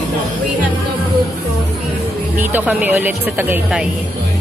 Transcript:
We have no good coffee. Dito kami ulit sa Tagaytay.